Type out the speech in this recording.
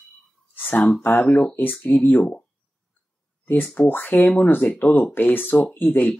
San Pablo escribió: Despojémonos de todo peso y del